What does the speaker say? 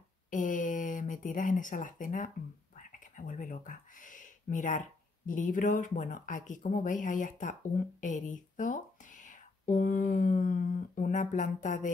metidas en esa alacena, bueno, es que me vuelve loca. Mirar libros, bueno, aquí como veis hay hasta un erizo, una planta de